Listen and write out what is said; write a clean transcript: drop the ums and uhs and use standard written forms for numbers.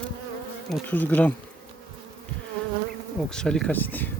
30 gram oksalik asit.